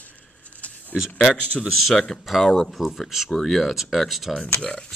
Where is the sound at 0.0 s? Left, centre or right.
Left.